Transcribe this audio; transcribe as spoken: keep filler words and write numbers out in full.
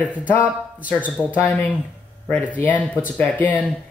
At the top, it starts to pull timing. Right at the end, puts it back in.